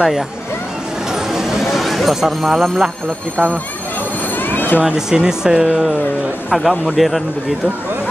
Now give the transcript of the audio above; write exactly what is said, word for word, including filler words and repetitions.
Ya. Pasar malam lah kalau kita mah. Cuma di sini se agak modern begitu.